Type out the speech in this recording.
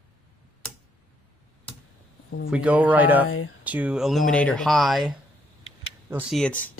If we go right up to Illuminator High, you'll see it's